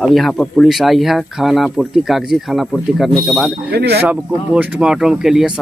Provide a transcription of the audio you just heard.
अब यहाँ पर पुलिस आई है, खानापूर्ति, कागजी खानापूर्ति करने के बाद सबको पोस्टमार्टम के लिए।